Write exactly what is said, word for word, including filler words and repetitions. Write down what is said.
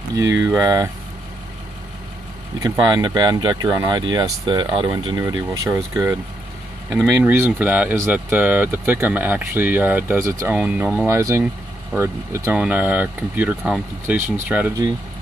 You, uh, you can find a bad injector on I D S that AutoEnginuity will show as good. And the main reason for that is that the, the F I C M actually uh, does its own normalizing, or its own uh, computer compensation strategy.